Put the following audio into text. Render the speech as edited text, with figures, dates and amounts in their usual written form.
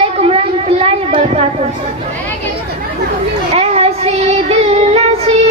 अलैकुम रहमतुल्लाहि वबरकातुहू। ए हसी दिल।